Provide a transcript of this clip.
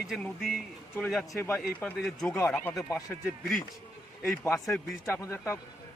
এই যে নদী চলে যাচ্ছে বা এই পাশে যে জোগাড়, আপনাদের বাসের যে ব্রিজ, এই বাসের ব্রিজটা আপনাদের একটা